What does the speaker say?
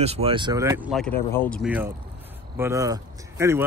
This way, so it ain't like it ever holds me up. But anyway.